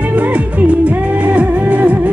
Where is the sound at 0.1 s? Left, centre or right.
Right.